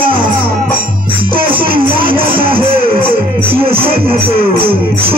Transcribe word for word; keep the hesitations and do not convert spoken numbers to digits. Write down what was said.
दोस्तों याद आता है ये सब तो।